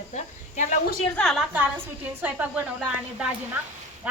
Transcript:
त्यांना उशीर झाला कारण स्वीटीने स्वयंपाक बनवला आणि दाजीना.